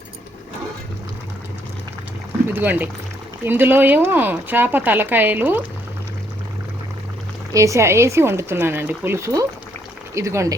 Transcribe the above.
ఇదిగోండి, ఇందులో ఏమో చేప తలకాయలు వేసి వండుతున్నానండి పులుసు. ఇదిగోండి.